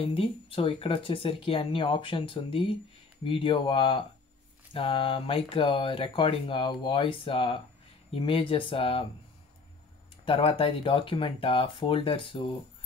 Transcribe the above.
అయింది. సో ఇక్కడ వచ్చేసరికి అన్ని ఆప్షన్స్ ఉంది. వీడియోవా, mic recording, voice, images, తర్వాత ఇది డాక్యుమెంటా, ఫోల్డర్సు.